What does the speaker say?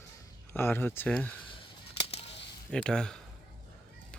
আর হচ্ছে এটা।